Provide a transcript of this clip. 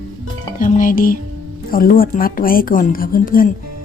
ทำไงดี เอาลวดมัดไว้ก่อนค่ะเพื่อนๆ